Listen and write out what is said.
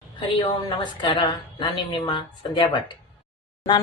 ಹರಿ ಓಂ, ನಮಸ್ಕಾರ. ನಾನು ನಿಮ್ಮ ಸಂಧ್ಯಾ ಭಟ್. ನಾನು.